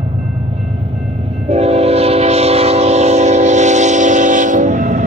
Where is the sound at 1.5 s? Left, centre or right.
Right.